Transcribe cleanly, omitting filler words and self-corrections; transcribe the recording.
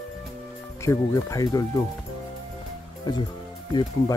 계곡의 바위돌도 아주 예쁜 바위.